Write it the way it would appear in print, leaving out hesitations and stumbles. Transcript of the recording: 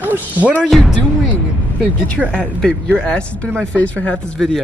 Oh, What are you doing? Babe, get your ass, babe, your ass has been in my face for half this video.